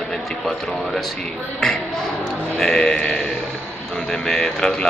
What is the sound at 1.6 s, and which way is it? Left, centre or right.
Speech, centre.